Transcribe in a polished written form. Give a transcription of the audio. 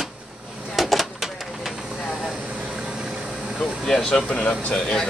Cool. Yeah, just open it up to air.